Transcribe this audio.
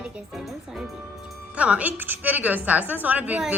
Göstereceğim sonra büyük. Tamam, ilk küçükleri göstersin, sonra büyükleri.